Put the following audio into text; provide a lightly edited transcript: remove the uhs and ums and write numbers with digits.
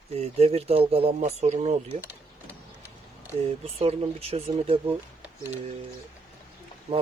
Devir dalgalanma sorunu oluyor. Bu sorunun bir çözümü de bu.